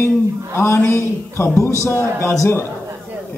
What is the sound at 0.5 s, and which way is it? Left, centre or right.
A man's voice, left.